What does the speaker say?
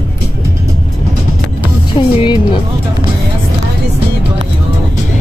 Ничего не видно.